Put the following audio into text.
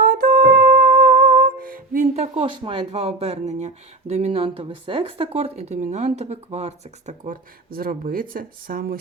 До. Він також має два обернення: домінантовий секстакорд і домінантовий квартсекстакорд. Зроби це самостійно.